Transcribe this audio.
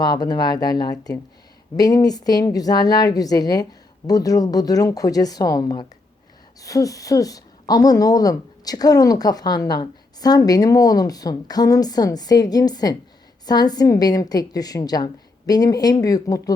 Cevabını verdi Alaaddin. Benim isteğim güzeller güzeli Budrul Budur'un kocası olmak. Sus sus, aman oğlum, çıkar onu kafandan. Sen benim oğlumsun, kanımsın, sevgimsin. Sensin benim tek düşüncem. Benim en büyük mutluluğum.